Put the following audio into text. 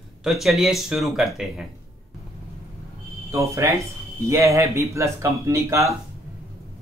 तो चलिए शुरू करते हैं। तो फ्रेंड्स, यह है B plus company का।